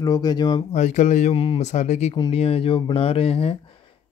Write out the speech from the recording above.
लोग हैं जो आजकल जो मसाले की कुंडियाँ हैं जो बना रहे हैं।